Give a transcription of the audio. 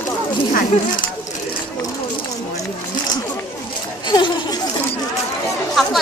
หัน